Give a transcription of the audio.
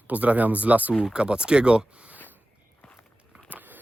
Pozdrawiam z Lasu Kabackiego.